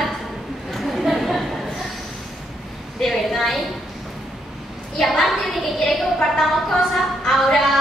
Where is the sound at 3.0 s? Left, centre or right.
Centre.